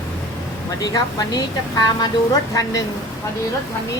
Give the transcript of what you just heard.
สวัสดีครับ วันนี้จะพามาดูรถคันหนึ่งพอดีรถคันนี้